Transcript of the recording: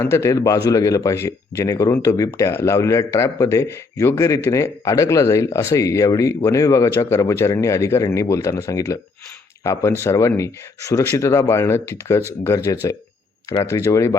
शांततेत बाजूला गेलं पाहिजे, जेणेकरून तो बिबट्या लावलेल्या ट्रॅपमध्ये योग्य रीतीने अडकला जाईल, असंही यावेळी वनविभागाच्या कर्मचाऱ्यांनी, अधिकाऱ्यांनी बोलताना सांगितलं. आपण सर्वांनी सुरक्षितता बाळणं तितकंच गरजेचं आहे. रात्रीच्या वेळी.